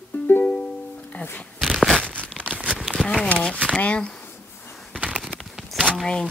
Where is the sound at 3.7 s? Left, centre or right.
Left.